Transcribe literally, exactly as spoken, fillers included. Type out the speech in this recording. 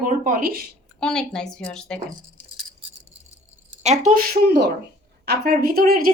Gold polish. অনেক nice viewers, দেখেন। এত সুন্দর, আপনার ভিতরের যে।